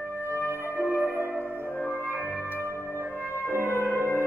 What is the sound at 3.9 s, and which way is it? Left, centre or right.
Music, left.